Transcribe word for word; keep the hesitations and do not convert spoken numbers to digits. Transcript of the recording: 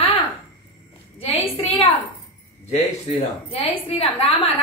Jai Sriram. Jai Sriram. Jai Sriram. Rama.